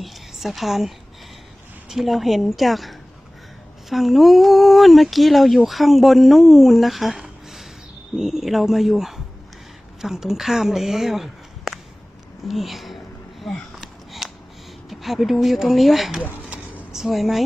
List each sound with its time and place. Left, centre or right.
0.0 s whispering: centre
1.9 s speech: centre
8.2 s speech: centre
12.4 s a sound: centre
14.9 s speech: centre